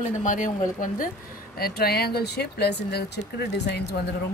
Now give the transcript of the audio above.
இந்த மாதிரி உங்களுக்கு வந்து triangle shape plus இந்த செக்குடு டிசைன்ஸ் வந்துடும்.